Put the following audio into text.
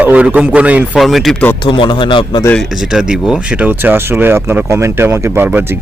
ওইরকম কোনো ইনফরমেটিভ তথ্য মনে হয় না আপনাদের যেটা দিব, সেটা হচ্ছে আসলে আপনারা কমেন্টে আমাকে বারবার জিজ্ঞাসা।